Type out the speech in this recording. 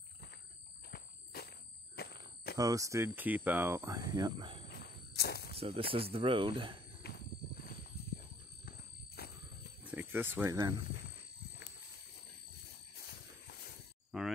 Posted, keep out. Yep. So this is the road. Take this way then. All right.